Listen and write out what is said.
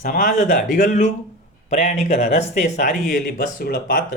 ಸಮಾಜದ ಅಡಿಗಲ್ಲು. ಪ್ರಯಾಣಿಕರ ರಸ್ತೆ ಸಾರಿಗೆಯಲ್ಲಿ ಬಸ್ಸುಗಳ ಪಾತ್ರ.